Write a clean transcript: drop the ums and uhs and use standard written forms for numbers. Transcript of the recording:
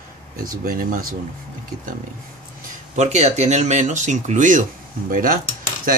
B sub n más 1, aquí también. Porque ya tiene el menos incluido, ¿verdad? O sea,